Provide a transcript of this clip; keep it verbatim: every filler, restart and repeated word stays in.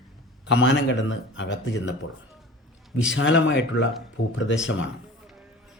കമാനം കടന്ന് അകത്ത് ചെന്നപ്പോൾ വിശാലമായിട്ടുള്ള ഭൂപ്രദേശമാണ്.